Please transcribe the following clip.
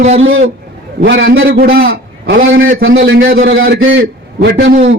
వారందరూ కూడా అలాగనే చంద లింగయ్య దొర గారికి, వట్టెము